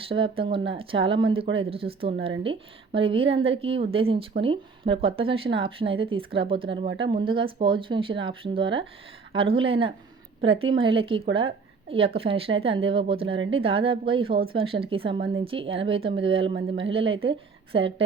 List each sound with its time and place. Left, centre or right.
0.1 s a woman's voice: right